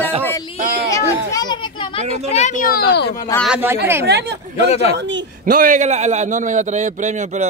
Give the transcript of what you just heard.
Feliz. Viejo Chele, reclama tu premio. Ah, no hay premio. No, es que la Norma iba a traer premio, pero.